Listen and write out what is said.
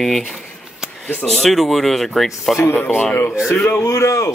Sudowoodo is a great fucking Pokemon. Sudowoodo!